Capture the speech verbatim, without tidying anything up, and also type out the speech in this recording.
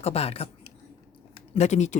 กบาทครับ แล้วจะมีจุด